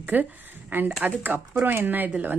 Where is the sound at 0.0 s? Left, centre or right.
Right.